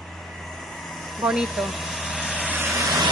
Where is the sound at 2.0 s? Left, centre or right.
Centre.